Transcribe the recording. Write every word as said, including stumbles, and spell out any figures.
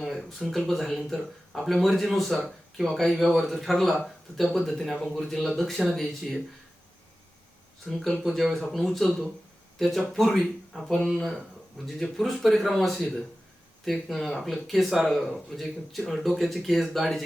संकल्प झाल्यानंतर आपल्या मर्जीनुसार किंवा काही व्यवहार जर ठरला तर त्या पद्धतीने आपण गुरुजींना दक्षिणा द्यायची आहे. संकल्प ज्यावेळेस आपण उचलतो त्याच्या पूर्वी आपण म्हणजे जे पुरुष परिक्रमावासी आहेत ते आपलं केस म्हणजे डोक्याचे केस, दाढीचे.